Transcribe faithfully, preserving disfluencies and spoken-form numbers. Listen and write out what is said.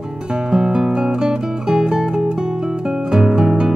(no speech)